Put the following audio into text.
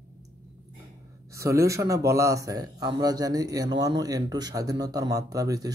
সলিউশনে বলা আছে, আমরা জানি N1 ও N2 স্বাধীনতার মাত্রা।